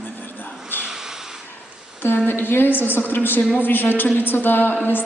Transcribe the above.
É verdade. Ten Jezus, o którym się mówi, że czyni cuda, jest